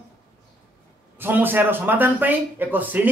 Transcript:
ସମସ୍ୟାର ସମାଧାନ ପାଇଁ ଏକ ଶ୍ରେଣୀ।